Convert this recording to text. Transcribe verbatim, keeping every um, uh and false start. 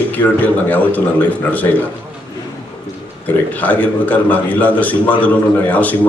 ಸೆಕ್ಯೂರಿಟಿಯಲ್ಲಿ ನಾನು ಯಾವತ್ತೂ ನನ್ನ ಲೈಫ್ ನಡೆಸೇ ಇಲ್ಲ, ಕರೆಕ್ಟ್. ಹಾಗಿರ್ಬೇಕಾದ್ರೆ ನಾವು ಇಲ್ಲಾಂದ್ರೆ ಸಿನಿಮಾದಲ್ಲೂ ನಾನು ಯಾವ ಸಿನಿಮಾ.